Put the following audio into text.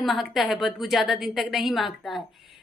महकता है, बदबू ज़्यादा दिन तक नहीं महकता है।